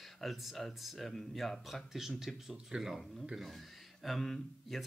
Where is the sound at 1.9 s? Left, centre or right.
Centre.